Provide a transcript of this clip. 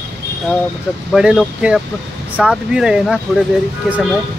मतलब बड़े लोग के अब साथ भी रहे ना थोड़े देर के समय।